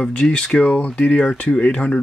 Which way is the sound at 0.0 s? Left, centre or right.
Left.